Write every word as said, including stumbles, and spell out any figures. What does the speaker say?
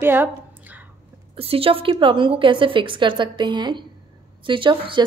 पे आप switch off की प्रॉब्लम को कैसे फिक्स कर सकते हैं। Switch off.